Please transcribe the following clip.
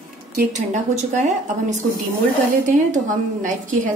Cake ठंडा हो चुका है, अब हम इसको डीमोल्ड कर लेते हैं। तो हम नाइफ की हेल्प